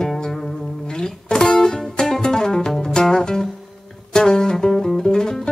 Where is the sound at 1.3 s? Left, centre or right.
Left.